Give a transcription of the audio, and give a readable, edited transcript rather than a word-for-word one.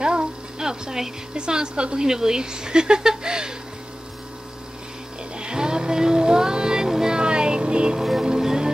Go. Oh, sorry. This song is called Queen of Leaves. It happened one night 'neath the